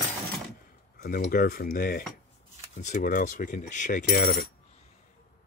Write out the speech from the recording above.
And then we'll go from there and see what else we can shake out of it.